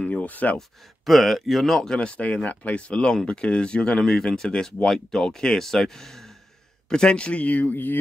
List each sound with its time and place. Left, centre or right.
0.0 s a sound: left
0.6 s speech: centre
6.9 s speech: centre; by 8.0 s left